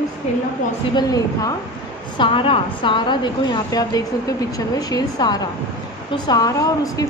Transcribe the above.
खेलना पॉसिबल नहीं था। सारा, सारा देखो यहाँ पे आप देख सकते हो पिक्चर में, she is सारा। तो सारा और उसकी।